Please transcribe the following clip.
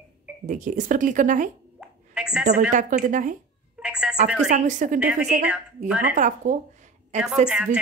देखिए इस पर क्लिक करना है, डबल टैप कर देना है। आपके सामने इस तरह इंटरफेस आएगा। यहाँ पर आपको एक्सेस।